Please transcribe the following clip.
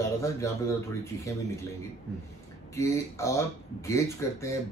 आ रहा था जहाँ पे ज़रा थोड़ी चीखें भी निकलेंगी कि आप गेज करते हैं।